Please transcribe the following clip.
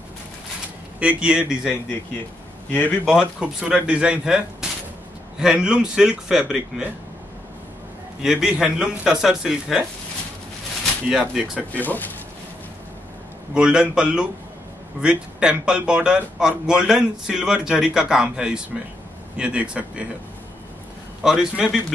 एक ये डिजाइन देखिए, ये भी बहुत खूबसूरत डिजाइन है handloom silk fabric में। ये भी हैंडलूम टसर सिल्क है, ये आप देख सकते हो। Golden pallu with temple border और गोल्डन सिल्वर जरी का काम है इसमें, ये देख सकते हैं। और इसमें भी।